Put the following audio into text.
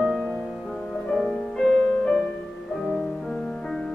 (no speech)